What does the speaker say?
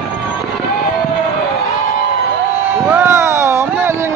Wow, amazing.